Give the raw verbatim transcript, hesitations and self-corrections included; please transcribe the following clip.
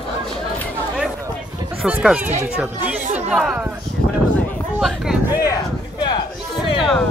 Что скажете, девчата? Сюда. Фоткаем.